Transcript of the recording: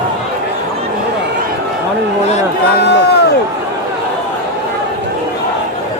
মানুষ বোঝে না, টাইম নষ্ট।